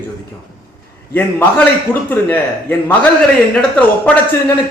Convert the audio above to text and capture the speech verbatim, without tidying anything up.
ஜோதிக்கும். என் மகளை கொடுத்துருங்க, என் மகள்களை என்னிடத்துல ஒப்படைச்சிருங்கன்னு.